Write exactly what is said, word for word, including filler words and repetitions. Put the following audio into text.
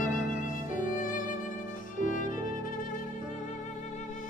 (no speech)